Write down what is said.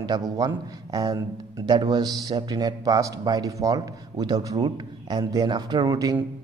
11, and that was SafetyNet passed by default without root. And then after rooting,